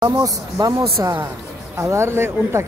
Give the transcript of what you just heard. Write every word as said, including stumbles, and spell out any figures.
Vamos, vamos a, a darle un taquito.